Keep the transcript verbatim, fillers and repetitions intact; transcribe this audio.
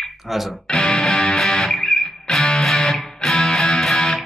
Also.